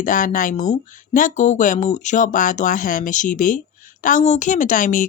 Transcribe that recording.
သ၌မူနတ်ကိုးကွယ်မှုလျော့ပါးသွားဟန်မရှိပေ။တောင်ငူခေတ်မတိုင်မီ။